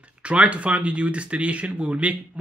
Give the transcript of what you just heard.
Try to find a new destination. We will make